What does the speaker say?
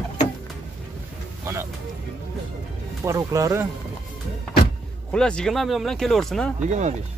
Mana пороглari. Xullas, 20 million bilan kelaversin, a? 25.